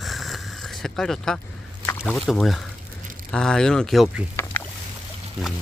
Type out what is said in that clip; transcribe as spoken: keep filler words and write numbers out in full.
색깔 좋다. 이것도 뭐야? 아, 이거는 개호피. 음.